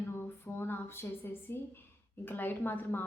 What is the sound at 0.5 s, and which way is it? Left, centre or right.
A woman's voice, left.